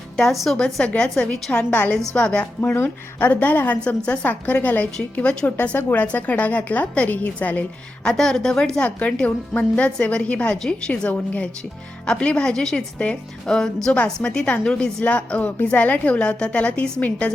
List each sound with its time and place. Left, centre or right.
0.2 s a woman's voice: centre
0.6 s a woman's voice: centre
1.5 s a woman's voice: left
2.6 s a woman's voice: left
8.1 s a woman's voice: centre
8.8 s a woman's voice: left